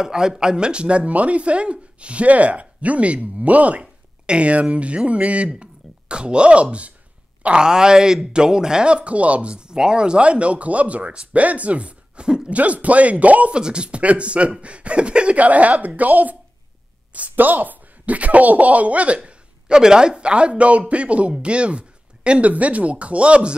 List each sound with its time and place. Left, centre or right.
0.0 s speech: centre
7.4 s speech: right
13.5 s speech: right
19.8 s speech: centre